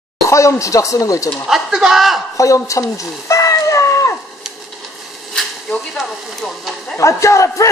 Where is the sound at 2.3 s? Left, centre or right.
Left.